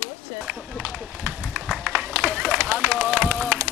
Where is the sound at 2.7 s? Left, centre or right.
Right.